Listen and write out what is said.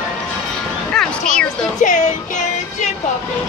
I'm scared though. Take it, puppy.